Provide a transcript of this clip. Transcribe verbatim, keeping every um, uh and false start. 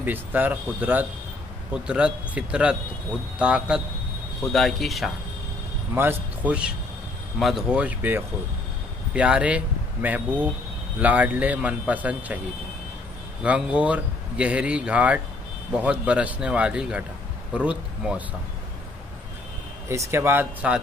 बिस्तर, कुदरत, कुदरत, फितरत, ताकत, खुदा की शान। मस्त, खुश, मदहोश, बेखुद। प्यारे, महबूब, लाडले, मनपसंद, चहीते। घंघोर, गहरी घाट, बहुत बरसने वाली घटा। रुत, मौसम। इसके बाद साथ।